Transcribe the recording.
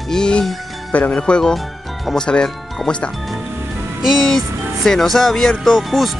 Pero en el juego vamos a ver cómo está. Y se nos ha abierto justo.